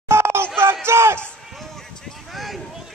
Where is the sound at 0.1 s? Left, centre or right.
Right.